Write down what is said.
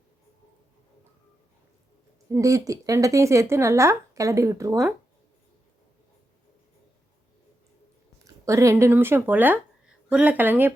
ரெண்டத்தையும் சேர்த்து நல்லா கிளறி விட்டுருவோம். ஒரு 2 நிமிஷம் போல் உருளைக்கிழங்கு.